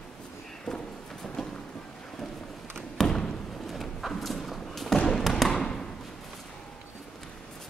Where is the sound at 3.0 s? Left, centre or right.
Centre.